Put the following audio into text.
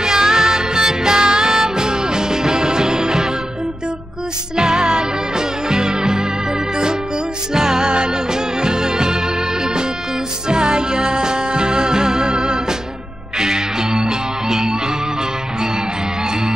Matamu untukku selalu, untukku selalu, ibuku sayang.